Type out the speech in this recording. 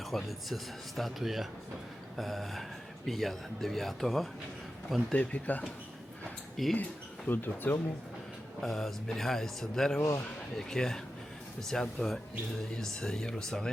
Знаходиться статуя Пія IX понтифіка. І тут у цьому зберігається дерево, яке взято із Єрусалиму.